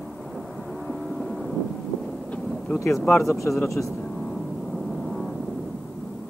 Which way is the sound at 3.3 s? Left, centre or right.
Left.